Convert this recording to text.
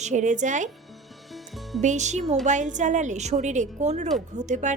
সেরে যায়? বেশি মোবাইল চালালে শরীরে কোন রোগ হতে পারে?